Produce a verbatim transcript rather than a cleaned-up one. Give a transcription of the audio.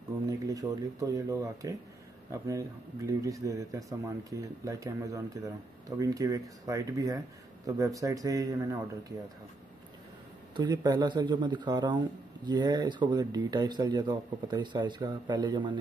घूमने के लिए शोर लीव, तो ये लोग आके अपने डिलीवरीज दे देते हैं सामान की, लाइक अमेज़न की तरह। तो अभी इनकी वेबसाइट भी है, तो वेबसाइट से ही ये मैंने ऑर्डर किया था। तो ये पहला सेल जो मैं दिखा रहा हूँ ये है, इसको बोलते हैं D type cell. ये तो आपको पता ही साइज़ का, पहले ज़माने।